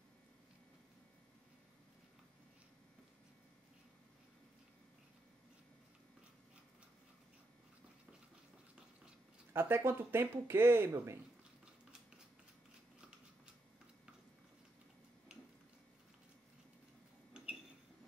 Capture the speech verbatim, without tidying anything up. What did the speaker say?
Até quanto tempo o quê, meu bem?